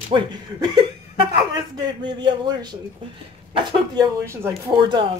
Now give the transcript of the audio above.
Wait, Almost gave me the evolution. I took the evolutions like 4 times.